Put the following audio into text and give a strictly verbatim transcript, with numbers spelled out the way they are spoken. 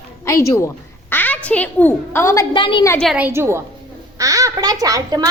અહીં જુઓ, આ છે ઉ. હવે બધાની નજર અહીં જુઓ, આ આપણા ચાર્ટમાં.